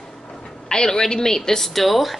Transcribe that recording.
I had already made this dough.